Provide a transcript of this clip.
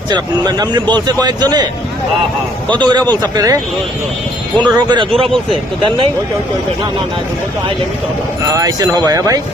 আপনি বলছে কয়েকজনে, কত করে বলছে আপনারে? 1500 করে জোড়া বলছে, তো দেন নাই? আইসেন হবাই। হ্যাঁ ভাই।